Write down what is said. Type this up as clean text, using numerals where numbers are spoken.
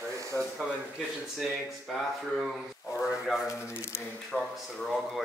Right, so that's coming kitchen sinks, bathrooms, all running down into these main trunks that are all going.